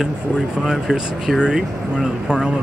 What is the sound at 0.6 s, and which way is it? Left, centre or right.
Speech, centre.